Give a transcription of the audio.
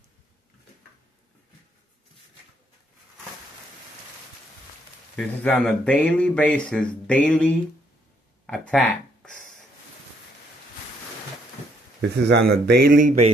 This is on a daily basis, daily attacks. This is on a daily basis.